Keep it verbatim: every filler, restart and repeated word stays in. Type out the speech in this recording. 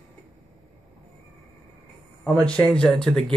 I'm gonna change that into the